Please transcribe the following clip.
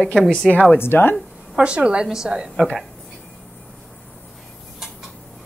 Can we see how it's done? For sure, let me show you. Okay.